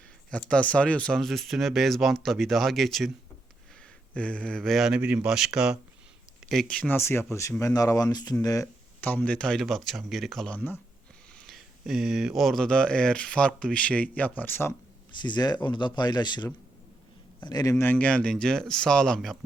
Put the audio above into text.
Hatta sarıyorsanız üstüne bez bantla bir daha geçin. Veya ne bileyim başka ek nasıl yapılır? Şimdi ben de arabanın üstünde tam detaylı bakacağım geri kalanına. Orada da eğer farklı bir şey yaparsam size onu da paylaşırım. Yani elimden geldiğince sağlam yapmaya.